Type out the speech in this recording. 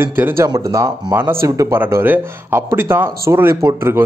தெரிஞ்சால் மட்டும்தான் மனசு விட்டு பாராட்டுவார். அப்படி தான் சூரரை போற்றுக்கு.